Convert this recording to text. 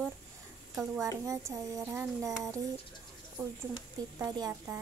keluarnya cairan dari ujung pipa di atas.